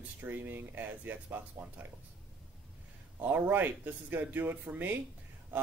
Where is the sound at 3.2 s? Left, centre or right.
Right.